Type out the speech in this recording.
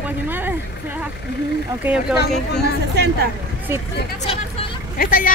59. Ok. 60. Sí. Esta ya.